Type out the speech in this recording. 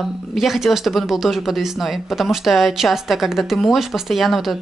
Я хотела, чтобы он был тоже подвесной, потому что часто, когда ты моешь, постоянно вот этот